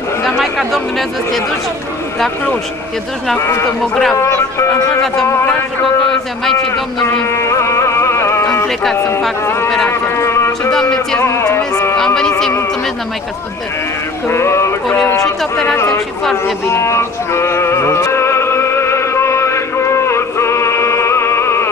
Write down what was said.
Dar Maica Domnului a zis, te duci la Cluj, te duci la un tomograf. Am fost la tomograf și cu ocazia Maicii Domnului am plecat să-mi fac operația. Și, Doamne, ție-ți mulțumesc, am venit să-i mulțumesc la Maica Sfântă, că au reușit operația și foarte bine.